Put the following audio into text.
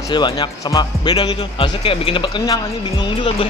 Rasanya banyak sama beda gitu. Rasanya kayak bikin cepet kenyang, ini bingung juga gue.